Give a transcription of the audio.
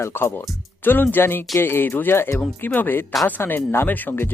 খবর। চলুন জানি কে এই রোজা এবং কিভাবে তাহসানের নামের সঙ্গে।